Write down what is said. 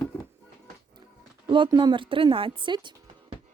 Лот номер 13.